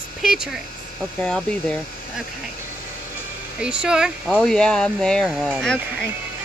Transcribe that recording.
Pictures. Okay, I'll be there. Okay. Are you sure? Oh, yeah, I'm there, honey. Okay.